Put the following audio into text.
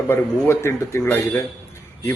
ಬಾರಿ 38 ತಿಂಗಳಾಗಿದೆ. ಈ.